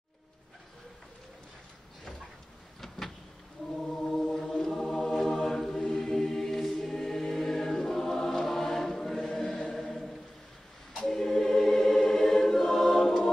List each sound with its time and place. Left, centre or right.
3.7 s music: centre
5.9 s choir: centre
9.8 s choir: centre